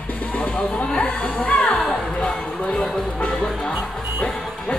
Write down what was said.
เอาสมัครเป็นมันเพิ่มพี่น้องรวยๆ เบิ่งทุกคนเนาะ เฮ้ย เฮ้